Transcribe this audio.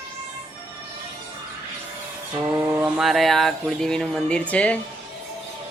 તો અમારે આ કુળદેવીનું મંદિર છે.